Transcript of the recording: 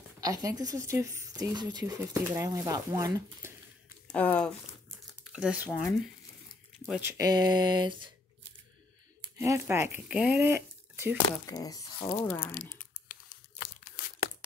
I think this was two, these were $2.50, but I only bought one of this one, which is, if I could get it to focus, hold on.